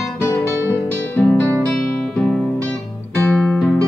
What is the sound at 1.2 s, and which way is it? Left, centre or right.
Music, centre.